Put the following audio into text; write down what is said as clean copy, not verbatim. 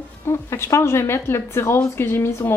Fait que je pense que je vais mettre le petit rose que j'ai mis sur mon